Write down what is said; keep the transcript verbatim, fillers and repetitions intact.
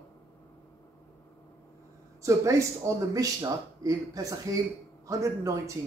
So based on the Mishnah in Pesachim one nineteen.